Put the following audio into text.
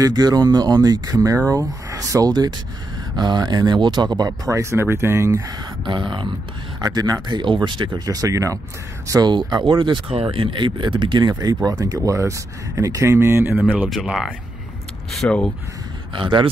Did good on the Camaro, sold it, and then we'll talk about price and everything. I did not pay over stickers, just so you know. So I ordered this car in April, at the beginning of April, I think it was, and it came in the middle of July. So that is